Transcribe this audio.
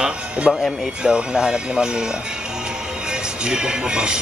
Ibang M8 daw, hinahanap ni Ma'am Mia. Hindi pa mapasok.